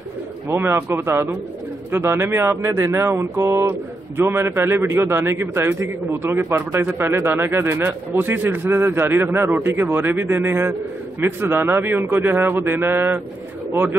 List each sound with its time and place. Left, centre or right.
0.5 s a man's voice: right